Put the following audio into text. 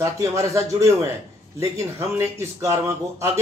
साथी हमारे साथ जुड़े हुए हैं, लेकिन हमने इस कारवां को आगे।